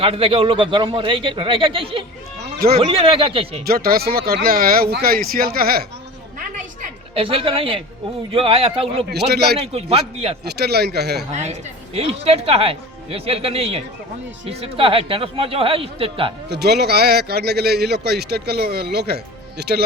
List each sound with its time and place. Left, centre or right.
0.0 s speech: right
2.4 s a sound: right
2.7 s speech: right
3.7 s speech: right
7.2 s speech: right
9.1 s speech: right
9.6 s speech: right
10.4 s speech: right
11.3 s speech: right
16.5 s speech: right